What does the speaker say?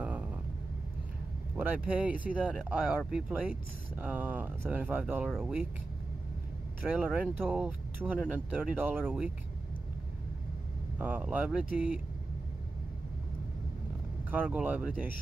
What I pay, you see that IRP plates, $75 a week. Trailer rental, $230 a week. Liability, cargo liability.